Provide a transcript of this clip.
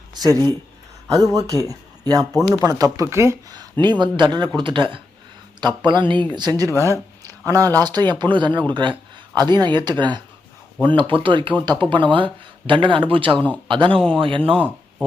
சரி, அது ஓகே. என் பொண்ணு பண்ண தப்புக்கு நீ வந்து தண்டனை கொடுத்துட்ட. தப்பெல்லாம் நீ செஞ்சிருவ, ஆனால் லாஸ்ட்டாக என் பொண்ணுக்கு தண்டனை கொடுக்குற, அதையும் நான் ஏற்றுக்கிறேன். உன்னை பொறுத்த வரைக்கும் தப்பு பண்ணவன் தண்டனை அனுபவிச்சாகணும், அதானே உன் எண்ணம்.